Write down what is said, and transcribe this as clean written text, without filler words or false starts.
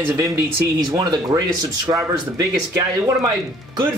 Of MDT. He's one of the greatest subscribers, the biggest guy, one of my good